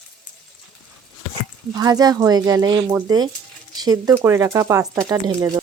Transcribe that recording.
ভাজা হয়ে গেলে এর মধ্যে সেদ্ধ করে রাখা পাস্তাটা ঢেলে দেবো।